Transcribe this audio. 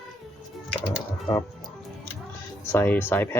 ครับ ใส่สายแพ